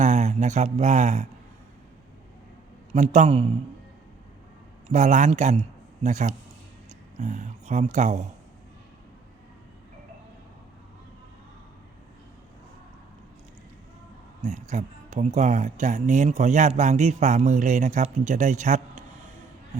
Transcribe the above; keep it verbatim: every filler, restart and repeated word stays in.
นะครับว่า มันต้อง balance กันนะครับ ความเก่า เนี่ยครับผมก็จะเน้นขออนุญาตวางที่ฝ่ามือเลยนะครับมันจะได้ชัด